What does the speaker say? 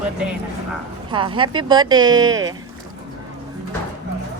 Birthday นะคะ ค่ะ Happy Birthday.